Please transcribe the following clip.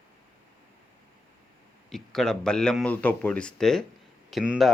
ఇక్కడ బల్లెములతో పొడిస్తే కింద.